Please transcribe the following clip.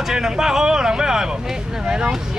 一个200块，有人欲爱无？两个拢是。